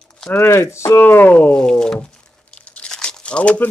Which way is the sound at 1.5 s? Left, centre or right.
Centre.